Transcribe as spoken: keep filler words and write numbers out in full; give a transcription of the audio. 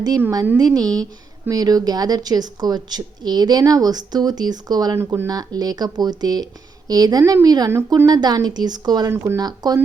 మందిని మీరు గ్యాదర్ చేసుకోవచ్చు. ఏదైనా వస్తువు తీసుకోవాలనుకున్నా, లేకపోతే ఏదైనా మీరు అనుకున్న దాన్ని తీసుకోవాలనుకున్నా.